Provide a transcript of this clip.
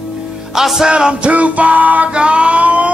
I said I'm too far gone.